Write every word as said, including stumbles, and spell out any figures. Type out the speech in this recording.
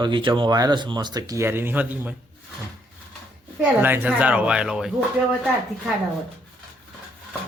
બગીચામાં વાયેલો છે મસ્ત, કિયારી નહીં હોતી મેં. પેલા લાઈન સંસારો વાયેલો હોય. રોપ્યો હોય ત્યારથી ખાડા હોય.